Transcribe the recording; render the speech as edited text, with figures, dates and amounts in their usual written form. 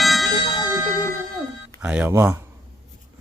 Hindi na nga, tigilan yun. Ayaw mo.